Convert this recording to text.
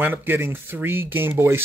I wound up getting 3 Game Boy